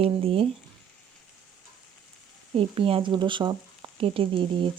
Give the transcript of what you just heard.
তেল দিয়ে এই পেঁয়াজগুলো সব কেটে দিয়ে দিয়েছি।